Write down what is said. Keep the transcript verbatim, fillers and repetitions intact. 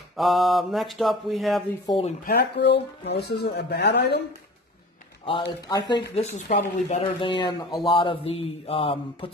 Uh, next up, we have the folding pack grill. Now, this isn't a bad item. Uh, I think this is probably better than a lot of the um, put